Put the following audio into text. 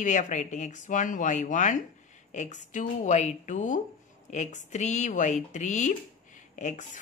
Way of writing: x1 y1, x2 y2, x3 y3, x.